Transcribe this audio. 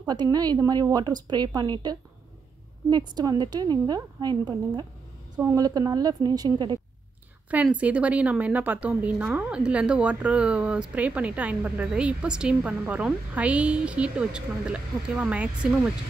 பார்த்திங்கன்னா இது மாதிரி வாட்டர் ஸ்ப்ரே பண்ணிவிட்டு நெக்ஸ்ட் வந்துட்டு நீங்கள் அயன் பண்ணுங்கள். ஸோ உங்களுக்கு நல்ல ஃபினிஷிங் கிடைக்கும். ஃப்ரெண்ட்ஸ், இதுவரையும் நம்ம என்ன பார்த்தோம் அப்படின்னா, இதுலேருந்து வாட்ரு ஸ்ப்ரே பண்ணிவிட்டு அயன் பண்ணுறது. இப்போ ஸ்டீம் பண்ண போகிறோம். ஹை ஹீட் வச்சுக்கணும் இதில், ஓகேவா? மேக்ஸிமம் வச்சுக்கணும்.